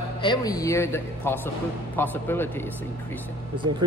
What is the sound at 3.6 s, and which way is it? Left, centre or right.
Speech, centre.